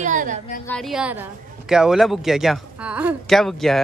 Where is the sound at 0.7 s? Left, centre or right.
Centre.